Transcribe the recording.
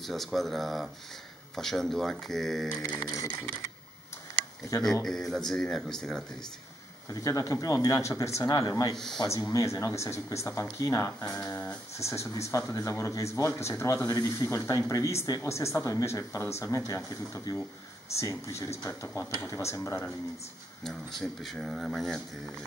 La squadra facendo anche rotture. E Lazzerini ha queste caratteristiche. Ti chiedo anche un primo bilancio personale, ormai quasi un mese, no, che sei su questa panchina, se sei soddisfatto del lavoro che hai svolto, se hai trovato delle difficoltà impreviste o se è stato invece paradossalmente anche tutto più semplice rispetto a quanto poteva sembrare all'inizio. No, semplice non è mai niente.